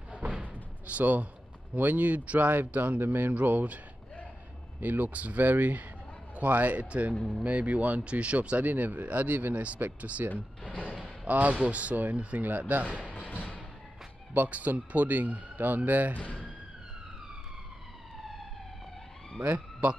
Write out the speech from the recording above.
So when you drive down the main road, it looks very quiet and maybe 1-2 shops. I didn't even expect to see an Argos or anything like that. Buxton Pudding down there.